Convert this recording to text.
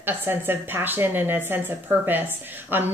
A sense of passion and a sense of purpose.